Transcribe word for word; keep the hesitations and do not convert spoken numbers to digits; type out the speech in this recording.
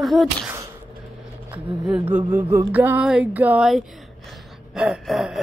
Guy, guy.